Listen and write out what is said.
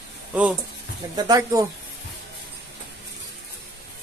Oh, nagda-dark oh.